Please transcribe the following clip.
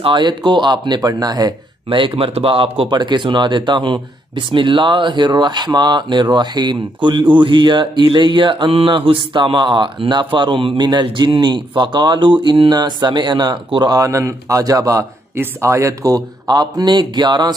आयत को आपने पढ़ना है। मैं एक मर्तबा आपको पढ़ के सुना देता हूँ। बिस्मिल्लाहिर्रहमानिर्रहीम। कुल ऊहिया इलैया अन्नहु इस्तमअ नफ़रुम मिनल जिन्नी फ़क़ालू इन्ना समिअना कुरआनन अजबा। इस आयत को आपने 11।